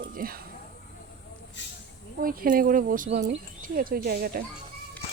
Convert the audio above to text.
ওইখানে করে বসবো আমি, ঠিক আছে, ওই জায়গাটায়।